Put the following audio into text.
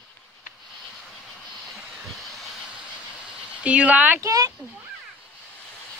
Do you like it?